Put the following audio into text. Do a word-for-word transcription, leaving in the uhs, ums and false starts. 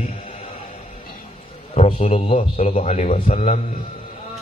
Rasulullah shallallahu alaihi wasallam.